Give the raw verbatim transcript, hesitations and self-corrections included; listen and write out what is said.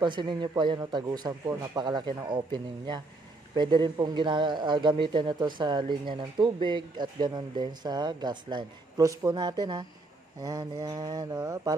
Pansinin niyo po, ayan o, tagusan po, napakalaki ng opening niya. Pwede rin pong gina- uh, gamitin ito sa linya ng tubig at ganun din sa gas line. Close po natin ha. Ayan, ayan. Oh, para